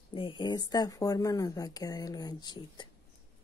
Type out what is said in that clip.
De esta forma nos va a quedar el ganchito.